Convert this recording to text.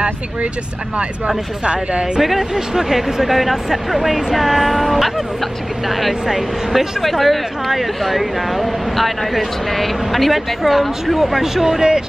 I think we're just, I might as well. And it's a Saturday. We're going to finish the vlog here because we're going our separate ways now. I've had such a good day. No, same. We're so tired though now. I know, literally. And we went from, we walked around Shoreditch.